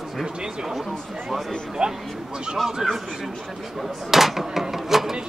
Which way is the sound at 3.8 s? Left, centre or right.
Centre.